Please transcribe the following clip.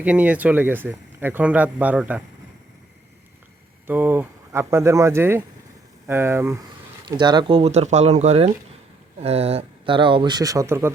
নিয়ে চলে গেছে। এখন রাত 12টা। তো আপনাদের মাঝে যারা কবুতর পালন করেন তারা অবশ্যই সতর্কতা।